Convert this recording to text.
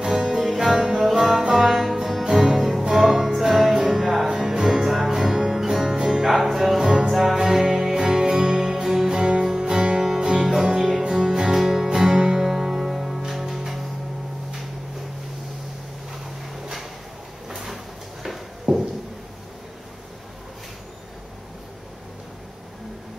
มีกันตลอดไป พบเธอยิ้มได้รู้จัก รักเธอหมดใจ ดีดลงคีย์ N